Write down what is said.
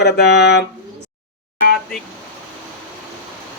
Kartik.